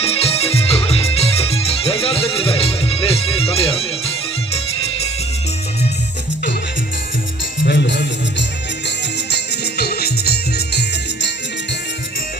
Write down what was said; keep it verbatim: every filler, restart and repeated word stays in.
Welcome Satishbhai, please come here. Hello.